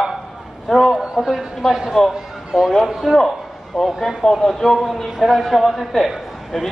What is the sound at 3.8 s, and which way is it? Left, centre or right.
A man's voice, centre.